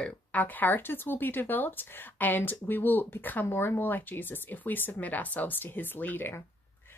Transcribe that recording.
Our characters will be developed and we will become more and more like Jesus if we submit ourselves to his leading.